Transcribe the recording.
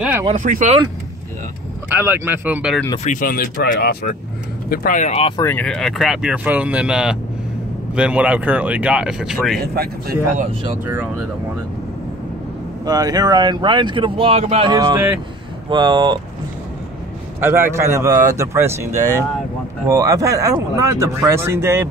Yeah, want a free phone? Yeah. I like my phone better than the free phone they probably offer. They probably are offering a crappier phone than what I've currently got if it's free. If I can play Fallout Shelter on it, I want it. All right, here Ryan. Ryan's gonna vlog about his day. Well, I've had kind of a depressing day. I want that. Well, I've had, I don't, not a depressing day,